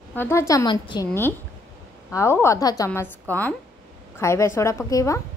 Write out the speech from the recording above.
ଅଧା ଚାମଚ ଚିନି ଆଉ ଅଧା ଚାମଚ କମ୍ ଖାଇବା ସୋଡ଼ା ପକାଇବା।